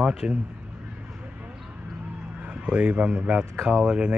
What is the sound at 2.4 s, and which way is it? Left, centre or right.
A man's voice, right.